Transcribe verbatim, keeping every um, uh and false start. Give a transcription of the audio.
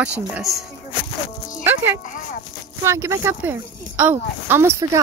Watching this. Okay. Come on, get back up there. Oh, almost forgot.